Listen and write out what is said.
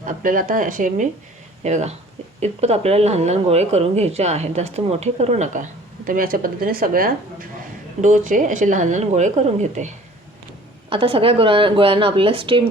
आपल्याला आता असे मी हे बघा, इतपत आपल्याला लहान लहान गोळे करून घ्यायचे आहेत, जास्त मोठे करू नका. तर मी अशा पद्धतीने सगळ्या डोचे असे लहान लहान गोळे करून घेते. आता सगळ्या गोळ्यांना आपल्याला स्टीम.